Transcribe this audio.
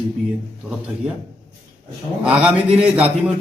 এর তরফ থাকিয়া আগামী দিনে জাতি।